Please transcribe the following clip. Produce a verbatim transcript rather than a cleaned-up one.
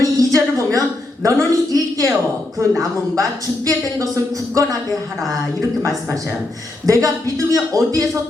이 절을 보면 너는 일깨어 그 남은 바 주께 된 것을 굳건하게 하라, 이렇게 말씀하셔요. 내가 믿음이 어디에서